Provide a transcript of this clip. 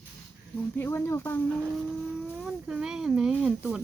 หลวงพี่อ้วนอยู่ฝั่งนู้นคุณแม่เห็นไหมเห็นตูด